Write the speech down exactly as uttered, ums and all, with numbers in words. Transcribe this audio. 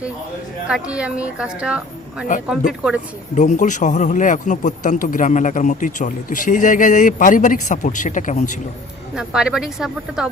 সেই কাটিয়ে আমি কাজটা মানে কমপ্লিট করেছি। ডোমকল শহর হলে এখনো প্রত্যন্ত গ্রাম এলাকার মতোই চলে, তো সেই জায়গায় দাঁড়িয়ে পারিবারিক সাপোর্ট সেটা কেমন ছিল? না, পারিবারিক সাপোর্টটা তো।